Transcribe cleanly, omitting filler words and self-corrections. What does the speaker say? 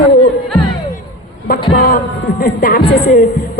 บักบอ ถามซื่อๆ